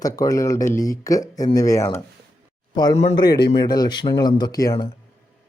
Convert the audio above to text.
രക്തക്കുഴലുകളുടെ leak എന്നിവയാണ്. Pulmonary എഡിമയുടെ ലക്ഷണങ്ങൾ എന്തൊക്കെയാണ്?